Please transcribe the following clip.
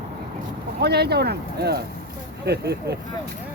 ปลาค่อใหญ่เจ้านั่น เออ